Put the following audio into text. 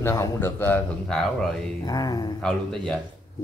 Nó không có được thuận thảo rồi. Thôi luôn tới giờ.